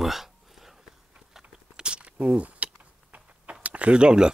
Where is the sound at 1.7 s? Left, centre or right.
Right.